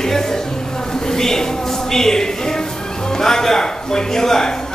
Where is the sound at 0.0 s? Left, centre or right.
Centre.